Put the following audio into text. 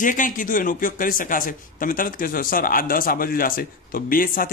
જે કંઈ કીધું એનો ઉપયોગ કરી શકાશે. તમે તરત કહેશો, સર, આ 10 આ બાજુ જશે તો 2 સાથે.